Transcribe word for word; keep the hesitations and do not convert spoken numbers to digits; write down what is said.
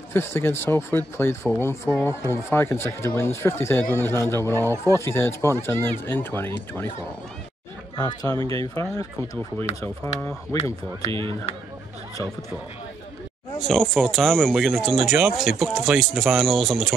Fifth against Salford, played four one four, over five consecutive wins, fifty-third women's nines overall, forty-third sporting attendance in twenty twenty-four. Half time in game five, comfortable for Wigan so far, Wigan fourteen, Salford four. So full time and Wigan have done the job. They booked the place in the finals on the